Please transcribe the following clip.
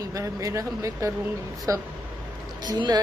है मेरा, मैं करूँगी सब, जीना।